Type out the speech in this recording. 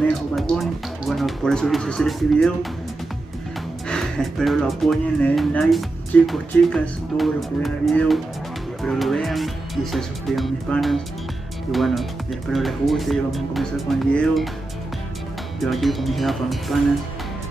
Conejo Bad Bunny. Bueno, por eso quise hacer este video. Espero lo apoyen, le den like, chicos, chicas, todos los que ven el video. Espero lo vean y se suscriban, mis panas. Y bueno, espero les guste y vamos a comenzar con el video. Yo aquí con mis gafas, mis panas.